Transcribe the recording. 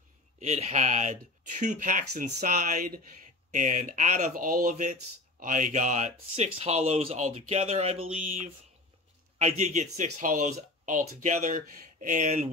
It had 2 packs inside, and out of all of it, I got 6 holos altogether, I believe. I did get 6 holos altogether, and